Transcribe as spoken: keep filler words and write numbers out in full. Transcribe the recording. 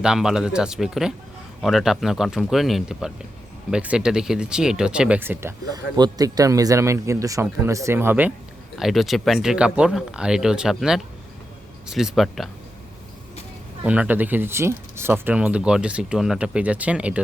দাম বা আলাদা চার্জ পে করে অর্ডারটা আপনার কনফার্ম করে নিয়ে নিতে পারবেন। ব্যাক সাইডটা দেখিয়ে দিচ্ছি, এটা হচ্ছে ব্যাক সাইডটা। প্রত্যেকটার মেজারমেন্ট কিন্তু সম্পূর্ণ সেম হবে। আর এটা হচ্ছে প্যান্টের কাপড়, আর এটা হচ্ছে আপনার স্লিভস পার্টটা। ওড়নাটা দেখিয়ে দিচ্ছি, সফটের মধ্যে গর্জিয়াস একটু ওড়নাটা পেয়ে যাচ্ছেন। এটা।